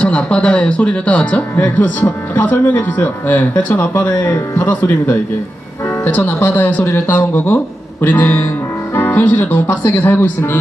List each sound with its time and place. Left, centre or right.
0.0 s speech: centre
6.8 s speech: left